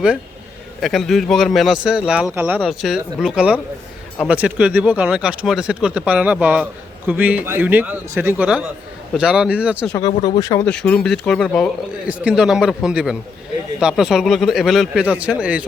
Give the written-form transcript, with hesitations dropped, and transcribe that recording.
এখানে দুই প্রকার ম্যান আছে, লাল কালার আর হচ্ছে ব্লু কালার। আমরা সেট করে দিব, কারণ কাস্টমার সেট করতে পারে না বা খুবই ইউনিক সেটিং করা। তো যারা নিতে যাচ্ছেন সকার বোর্ড, অবশ্যই আমাদের শোরুম ভিজিট করবেন বা স্ক্রিন দেওয়া নাম্বারে ফোন দিবেন। তো আপনার সরগুলো কিন্তু অ্যাভেলেবল পেয়ে যাচ্ছেন এই।